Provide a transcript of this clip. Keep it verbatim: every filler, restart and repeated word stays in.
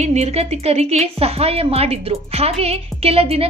ನಿರ್ಗತಿಕರಿಗೆ ಸಹಾಯ ಮಾಡಿದ್ರು. ಹಾಗೆ ಕೆಲ ದಿನ.